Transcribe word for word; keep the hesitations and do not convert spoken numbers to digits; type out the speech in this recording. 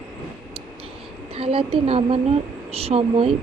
থালাতে নামানোর সময়।